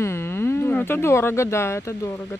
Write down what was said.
Это дорого, да, это дорого.